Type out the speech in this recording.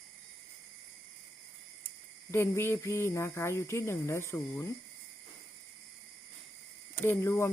เด่น VIP นะคะอยู่ที่1และ0เด่นรวม